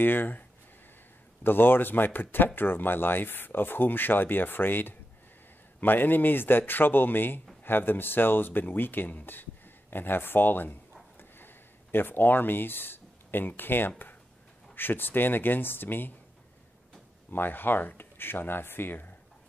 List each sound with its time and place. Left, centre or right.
0.0 s speech: left
1.4 s speech: left
11.1 s a sound: left
14.8 s speech: left
17.3 s speech: left